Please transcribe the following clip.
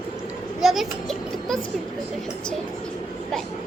Guys, একটু 5 minute পরে দেখা হচ্ছে। বাই।